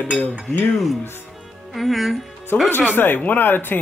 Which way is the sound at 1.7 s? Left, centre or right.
Centre.